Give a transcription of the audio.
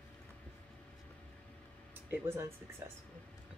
It was unsuccessful.